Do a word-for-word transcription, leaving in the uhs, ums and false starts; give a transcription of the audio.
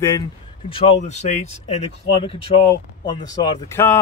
Then control the seats and the climate control on the side of the car.